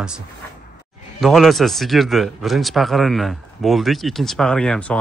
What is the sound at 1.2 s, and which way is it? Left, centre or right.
Speech, centre.